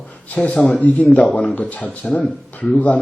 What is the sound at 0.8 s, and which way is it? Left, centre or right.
Speech, left.